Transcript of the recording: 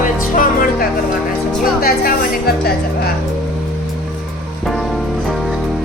હવે છ મણકા કરવાના છે. બોલતા જાઓ અને કરતા જાઓ. હા.